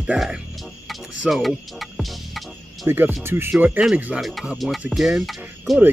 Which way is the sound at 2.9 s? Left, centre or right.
Right.